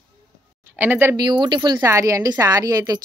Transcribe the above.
Another beautiful sari అండి. శారీ అయితే.